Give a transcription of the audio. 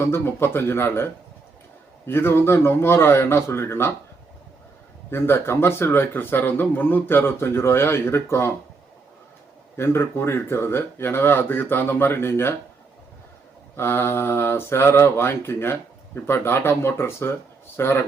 வந்து 35 நாள். இது வந்து நொமோரா என்ன சொல்லியிருக்குன்னா, இந்த கமர்ஷியல் வெஹிக்கிள் ஷேர் வந்து 365 ரூபாயா இருக்கும் என்று கூறியிருக்கிறது. எனவே அதுக்கு தகுந்த மாதிரி நீங்கள் ஷேரை வாங்கிக்கிங்க. இப்போ டாடா மோட்டார்ஸு ஷேரை.